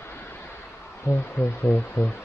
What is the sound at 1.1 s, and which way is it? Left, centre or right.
Speech, left.